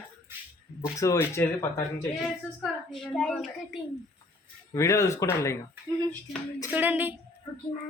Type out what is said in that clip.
Books ఇచ్చేది 10 తారీఖు నుంచి ఇచ్చేది. వీడియో చూసుకుంటాను ఇంకా. చూడండి.